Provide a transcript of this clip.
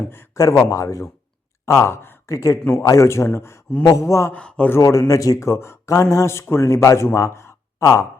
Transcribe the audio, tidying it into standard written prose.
કરવામાં આવેલું. આ ક્રિકેટનું આયોજન મહુવા રોડ નજીક કાન્હા સ્કૂલની બાજુમાં આ.